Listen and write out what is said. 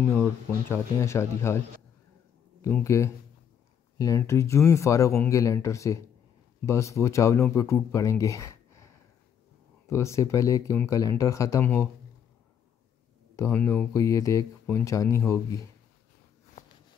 में और पहुंचाते हैं शादी हाल, क्योंकि लेंट्री जो ही फ़ारग होंगे लेंटर से, बस वो चावलों पे टूट पड़ेंगे। तो उससे पहले कि उनका लेंटर ख़त्म हो तो हम लोगों को ये देग पहुंचानी होगी।